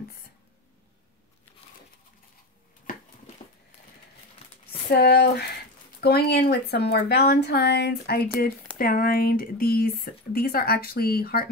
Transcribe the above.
So going in with some more Valentines, I did find these. These are actually heart